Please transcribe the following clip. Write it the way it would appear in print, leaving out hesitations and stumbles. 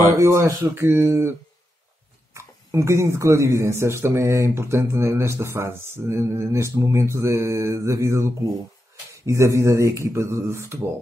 Eu acho que um bocadinho de clarividência acho que também é importante nesta fase, neste momento da vida do clube e da vida da equipa de futebol.